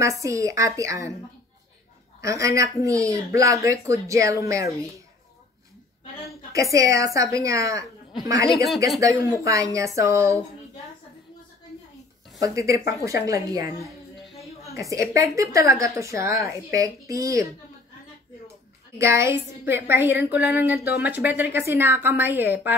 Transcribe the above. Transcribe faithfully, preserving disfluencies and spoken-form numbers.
Si Ate Ann, ang anak ni vlogger Kujelo Mary. Kasi sabi niya, maaligasgas daw yung mukha niya. So, pagtitripan ko siyang lagyan. Kasi effective talaga to siya. Effective. Guys, pahiran ko lang ng ganito. Much better kasi nakakamay eh. Para